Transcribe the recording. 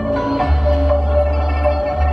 (no speech)